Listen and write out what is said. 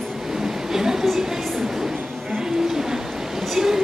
大和路快速奈良行きは1番。